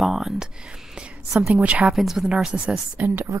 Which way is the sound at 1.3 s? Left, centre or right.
Centre.